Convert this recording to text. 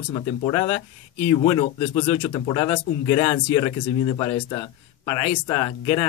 Temporada. Y bueno, después de 8 temporadas, un gran cierre que se viene para esta gran